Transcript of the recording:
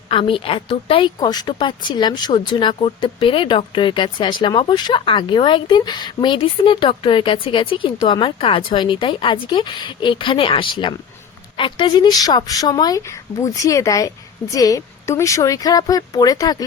আমি এতটাই কষ্ট পাচ্ছিলাম, সহ্য না করতে পেরে ডক্টরের কাছে আসলাম। অবশ্য আগেও একদিন মেডিসিনের ডক্টরের কাছে গেছি, কিন্তু আমার কাজ হয়নি, তাই আজকে এখানে আসলাম। একটা জিনিস সব সময় বুঝিয়ে দেয় যে তুমি শরীর খারাপ হয়ে পড়ে থাকলে।